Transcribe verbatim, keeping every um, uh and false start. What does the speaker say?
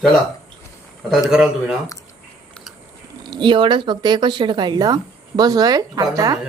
चला, आता कराल तुम्ही ना. एवढंच, फक्त एकच शेड काढलं, बस होईल आता.